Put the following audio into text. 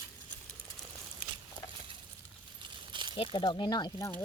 เฮ็ดกระดอกน้อยๆพี่น้อง.